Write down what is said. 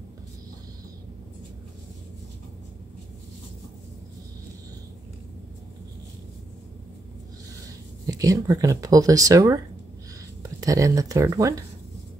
Again, we're going to pull this over, put that in the third one.